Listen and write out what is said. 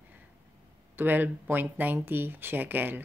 12.90 shekel.